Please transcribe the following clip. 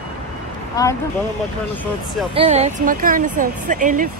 Arda. Bana makarna salatası yapmışlar. Evet, makarna salatası. Elif.